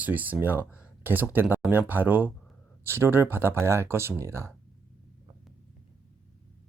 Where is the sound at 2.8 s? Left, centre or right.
Right.